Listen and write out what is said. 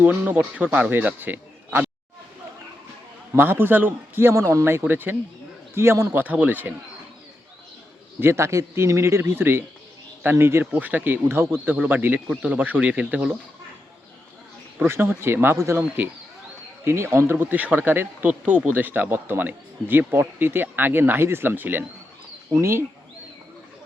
54 বছর পার হয়ে যাচ্ছে। আর মাহফুজ আলম কি এমন অন্যায় করেছেন, কি এমন কথা বলেছেন যে তাকে 3 মিনিটের ভিতরে তার নিজের পোস্টটাকে উধাও করতে হলো বা ডিলিট করতে হলো বা সরিয়ে ফেলতে হলো? প্রশ্ন হচ্ছে, মাহফুজ আলমকে? তিনি অন্তর্বর্তী সরকারের তথ্য উপদেষ্টা বর্তমানে, যে পদটিতে আগে নাহিদ ইসলাম ছিলেন। উনি।